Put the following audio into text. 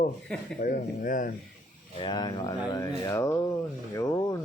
Ayun, ayan. Ayan, ano, yun, yun.